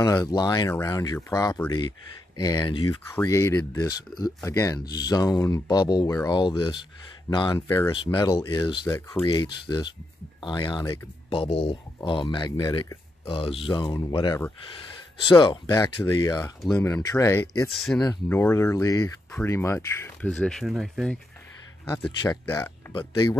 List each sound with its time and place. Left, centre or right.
0.0 s speech: centre
21.8 s speech: centre